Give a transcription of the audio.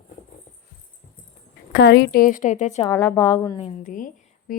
Curry taste అయితే చాలా బాగుండింది.